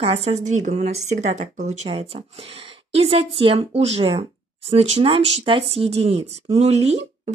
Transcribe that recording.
К со сдвигом, у нас всегда так получается. И затем уже начинаем считать с единиц. Нули.